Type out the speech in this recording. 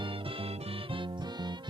(no speech)